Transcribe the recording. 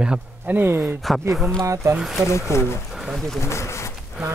ครับ อันนี้ ครับ ที่ผมมาตอนก็หลวงปู่ตอนที่ผมมา